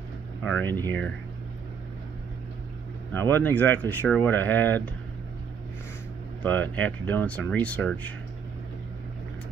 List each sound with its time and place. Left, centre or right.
0.4 s speech: centre
3.1 s speech: centre
6.4 s speech: centre